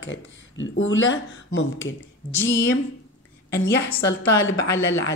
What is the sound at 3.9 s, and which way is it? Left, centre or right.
Speech, left.